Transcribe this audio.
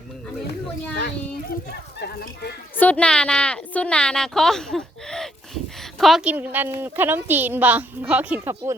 อันนี้มันบ่ใหญ่ สุดหนานะสุดหนานะขอกินอันขนมจีนบ่ขอกินข้าวปุ้น